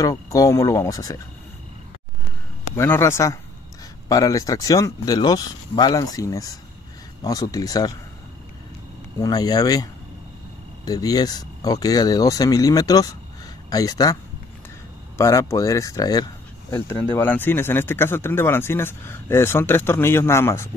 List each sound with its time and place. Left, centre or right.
0.0 s speech: centre
2.7 s speech: centre
9.2 s speech: centre
10.9 s speech: centre
15.1 s speech: centre